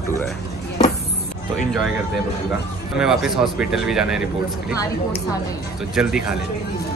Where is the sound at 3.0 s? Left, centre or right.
Centre.